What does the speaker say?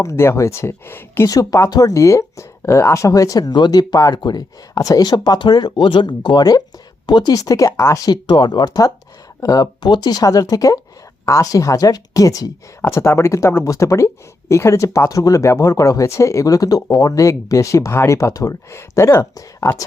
দেওয়া হয়েছে। কিছু পাথর নিয়ে আসা হয়েছে নদী পার করে। আচ্ছা, এসব পাথরের ওজন গড়ে 25 থেকে 80 টন, অর্থাৎ 25,000 থেকে 80,000 কেজি। আচ্ছা, তার মানে কিন্তু আমরা বুঝতে পারি এখানে যে পাথরগুলো ব্যবহার করা হয়েছে এগুলো কিন্তু অনেক বেশি ভারী পাথর, তাই না? আচ্ছা।